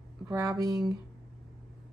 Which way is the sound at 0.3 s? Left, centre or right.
Centre.